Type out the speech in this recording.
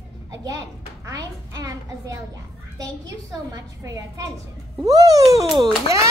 Again, I am Azalea. Thank you so much for your attention. Woo! Yeah!